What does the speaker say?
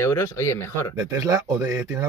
Euros, oye, mejor. ¿De Tesla o de tiene la